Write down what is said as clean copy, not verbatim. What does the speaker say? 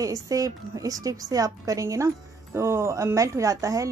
इस टिप से आप करेंगे ना तो मेल्ट हो जाता है।